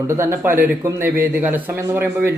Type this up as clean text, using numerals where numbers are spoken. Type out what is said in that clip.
അതുകൊണ്ട് തന്നെ പലർക്കും നൈവേദ്യ കലശം എന്ന് പറയുമ്പോൾ വലിയ